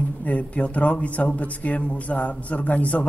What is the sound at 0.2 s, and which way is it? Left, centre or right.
A man's voice, left.